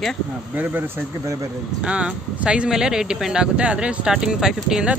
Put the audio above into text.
ಬೇರೆ ಬೇರೆ ಸೈಜ್ಗೆ ಬೇರೆ ಬೇರೆ ರೇಟ್. ಹಾಂ, ಸೈಜ್ ಮೇಲೆ ರೇಟ್ ಡಿಪೆಂಡ್ ಆಗುತ್ತೆ. ಆದರೆ ಸ್ಟಾರ್ಟಿಂಗ್ 550ಯಿಂದ.